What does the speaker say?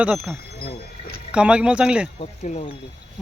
करतात का? हो. कामा गिमाला चांगले? पक्के लावून दे.